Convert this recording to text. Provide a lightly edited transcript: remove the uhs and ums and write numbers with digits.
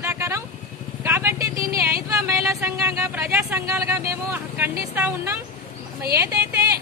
బాధాకరం. కాబట్టి దీన్ని ఐద్వా మహిళా సంఘంగా, ప్రజా సంఘాలుగా మేము ఖండిస్తా ఉన్నాం. ఏదైతే